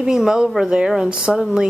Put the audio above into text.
Him over there and suddenly.